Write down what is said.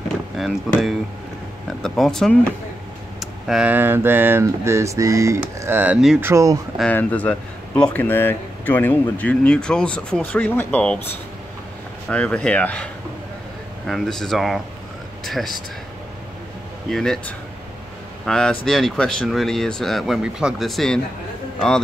and blue at the bottom. And then there's the neutral, and there's a block in there joining all the neutrals for three light bulbs over here. And this is our test unit. So the only question really is when we plug this in, are